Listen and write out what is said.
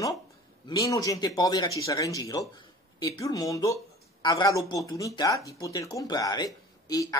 Meno gente povera ci sarà in giro e più il mondo avrà l'opportunità di poter comprare e